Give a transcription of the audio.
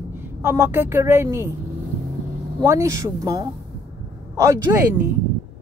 Ọmọ kékeré ni wọ́n ní, ṣùgbọ́n ọjọ́ èní.